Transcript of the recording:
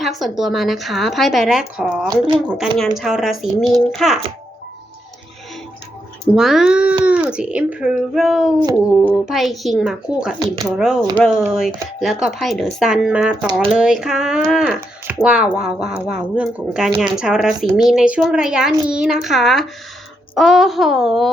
ทักส่วนตัวมานะคะไพ่ใบแรกของเรื่องของการงานชาวราศีมีนค่ะ ว้าว The Emperor ไพ่ King มาคู่กับ Emperor เลย แล้วก็ไพ่ The Sun มาต่อเลยค่ะ ว้าวว้าวว้าวว้าวเรื่องของการงานชาวราศีมีนในช่วงระยะนี้นะคะ โอ้โห